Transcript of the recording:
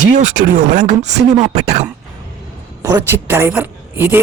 Jio studio வழங்கும் cinema பெட்டகம். புரட்சித் தலைவர் இதய.